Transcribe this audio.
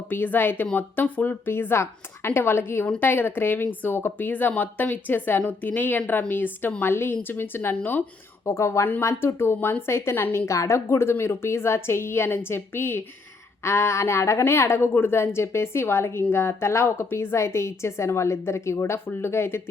Pizza అయితే మొత్తం full pizza. అంటే వాళ్ళకి ఉంటాయి కదా క్రేవింగ్స్. ఒక పిజ్జా మొత్తం ఇచ్చేసాను. తినేయండిరా మీ ఇష్టం. మళ్ళీ ఇంచుమించు నన్ను ఒక 1 మంత్, 2 మంత్స్ అయితే నన్ను ఇంకా అడగకూడదు మీరు పిజ్జా చెయ్యి అని చెప్పి అని అడగనే అడగకూడదు అని చెప్పేసి వాళ్ళకి ఇంకా తలా ఒక పిజ్జా అయితే ఇచ్చేసాను వాళ్ళిద్దరికీ కూడా. ఫుల్గా అయితే.